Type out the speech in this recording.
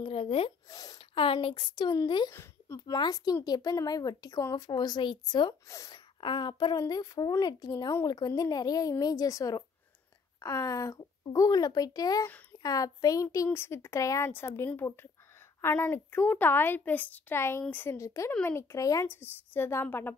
அப்படிங்கிறது. நெக்ஸ்ட்டு வந்து masking tape இந்த மாதிரி ஒட்டிக்கோங்க 4 சைட்ஸும். அப்புறம் வந்து ஃபோன் எடுத்திங்கன்னா உங்களுக்கு வந்து நிறைய இமேஜஸ் வரும். கூகுளில் போய்ட்டு paintings with crayons அப்படின்னு போட்டிருக்கு. ஆனால் அந்த cute oil paste ட்ராயிங்ஸ்ன்னு இருக்குது. நம்ம இன்றைக்கி க்ரையான்ஸ் வச்சு தான் பண்ண.